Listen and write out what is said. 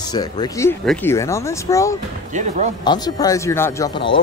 Sick. Ricky? Ricky, you in on this, bro? Get it, bro. I'm surprised you're not jumping all over.